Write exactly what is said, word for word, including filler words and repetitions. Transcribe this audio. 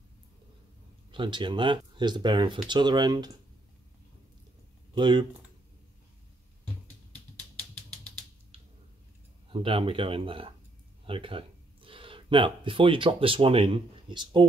Plenty in there. Here's the bearing for the other end. Lube. And down we go in there. Okay. Now, before you drop this one in, it's always